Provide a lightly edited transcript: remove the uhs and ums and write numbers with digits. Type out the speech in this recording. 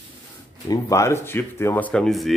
Tem vários tipos, tem umas camisetas.